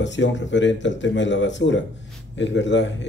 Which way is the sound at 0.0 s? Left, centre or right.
Left.